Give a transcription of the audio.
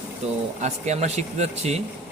তো আজকে আমরা শিখতে যাচ্ছি।